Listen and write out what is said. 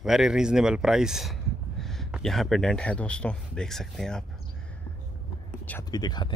Very reasonable price. यहाँ पे dent है दोस्तों, देख सकते हैं आप। छत भी दिखाते हैं।